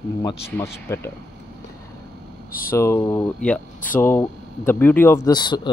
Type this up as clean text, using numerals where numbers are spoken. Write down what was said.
much, much better. So yeah, so the beauty of this